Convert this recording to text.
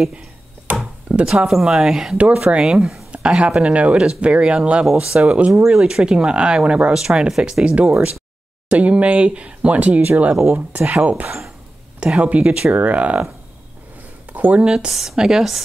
The top of my door frame, I happen to know it is very unlevel, so it was really tricking my eye whenever I was trying to fix these doors. So you may want to use your level to help you get your coordinates, I guess.